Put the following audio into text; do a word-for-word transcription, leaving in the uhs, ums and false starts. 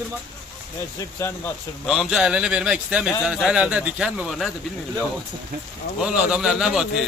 Nesip sen kaçırma. Ya amca elini vermek istemiyor sana. Senin elinde diken mi var nedir bilmiyorum ya. Vallahi adamın eline batıyor.